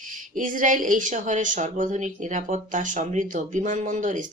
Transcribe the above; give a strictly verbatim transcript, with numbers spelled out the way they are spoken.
Israel এই শহরে সর্বাধুনিক নিরাপত্তা সমৃদ্ধ বিমানবন্দর।